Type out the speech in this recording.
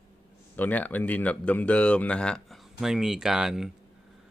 ตรงเนี้ยเป็นดินแบบเดิมๆนะฮะ ไม่มีการ